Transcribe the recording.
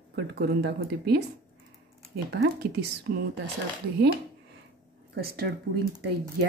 Cut करून दाखवते piece. हे पहा किती स्मूथ असं आपलं हे कस्टर्ड पुडिंग तयार.